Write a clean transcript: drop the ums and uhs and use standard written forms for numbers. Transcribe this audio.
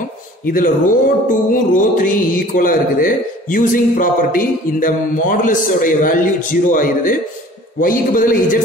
இதுல row 2வும் row 3யும் ஈக்குவலா இருக்குது. யூசிங் ப்ராப்பர்ட்டி இந்த மாடுலஸ் உடைய வேல்யூ 0 ஆயிருது. ஒய்க்கு பதிலாக இஜெட்.